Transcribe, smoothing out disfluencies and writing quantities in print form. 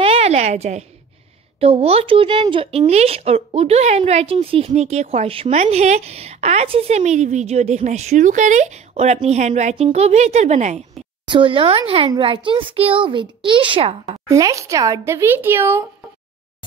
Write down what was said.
नया लाया जाए। तो वो स्टूडेंट जो इंग्लिश और उर्दू हैंडराइटिंग सीखने के ख्वाहिशमंद हैं, आज ही से मेरी वीडियो देखना शुरू करें और अपनी हैंडराइटिंग को बेहतर बनाएं। So learn handwriting skill with Isha. Let's start the video.